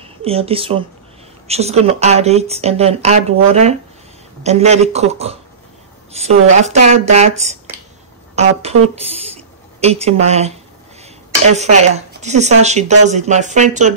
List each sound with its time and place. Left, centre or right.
0.0 s speech: centre
8.9 s speech: centre